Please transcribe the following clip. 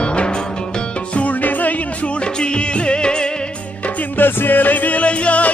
சூழ்நிலையின் சூழ்ச்சியிலே இந்த சேலை விலையா.